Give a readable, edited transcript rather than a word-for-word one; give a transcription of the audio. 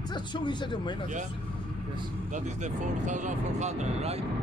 这冲一下就没了。 Yeah. Yes. That is the 4,400, right?